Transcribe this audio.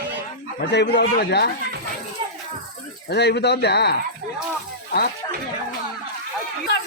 మచ్చా ఇప్పుడు అవుతుంది మచ్చా. మచ్చా ఇప్పుడు అవుద్దా?